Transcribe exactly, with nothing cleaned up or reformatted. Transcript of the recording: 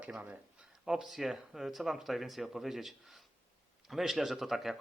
Takie mamy opcje. Co Wam tutaj więcej opowiedzieć? Myślę, że to tak.